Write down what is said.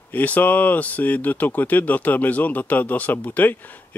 Et ça, c'est de ton côté, dans ta maison, dans sa bouteille.